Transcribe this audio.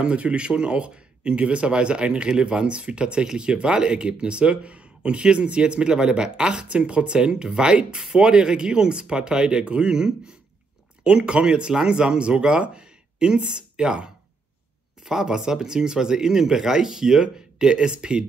Natürlich schon auch in gewisser Weise eine Relevanz für tatsächliche Wahlergebnisse. Und hier sind sie jetzt mittlerweile bei 18%, weit vor der Regierungspartei der Grünen und kommen jetzt langsam sogar ins, ja, Fahrwasser beziehungsweise in den Bereich hier der SPD.